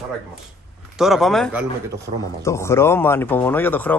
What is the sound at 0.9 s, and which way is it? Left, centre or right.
Speech, centre.